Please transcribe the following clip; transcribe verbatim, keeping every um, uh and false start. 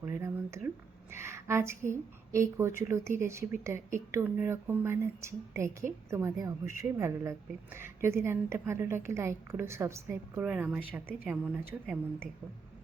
সকলের আমন্ত্রণ। আজকে এই কচুলতি রেসিপিটা একটু অন্যরকম বানাচ্ছি, দেখে তোমাদের অবশ্যই ভালো লাগবে। যদি রান্নাটা ভালো লাগে লাইক করো, সাবস্ক্রাইব করো, আর আমার সাথে যেমন আছো তেমন থেকো।